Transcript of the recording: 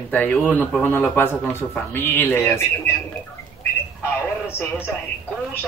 31, pues uno lo pasa con su familia y así. Mire, ahórrese esas excusas.